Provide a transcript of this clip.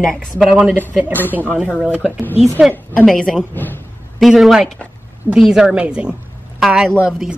Next, but I wanted to fit everything on her really quick. These fit amazing. These are amazing. I love these.